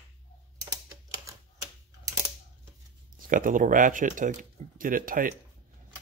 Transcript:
It's got the little ratchet to get it tight.